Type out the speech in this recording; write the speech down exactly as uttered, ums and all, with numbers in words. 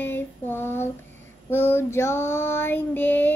Fall. We'll join the